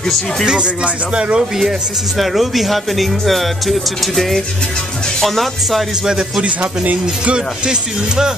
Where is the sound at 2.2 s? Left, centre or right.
Centre.